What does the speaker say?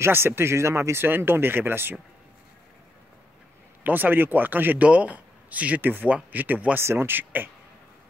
J'ai accepté Jésus dans ma vie, c'est un don de révélation. Donc ça veut dire quoi? Quand je dors, si je te vois, je te vois selon tu es.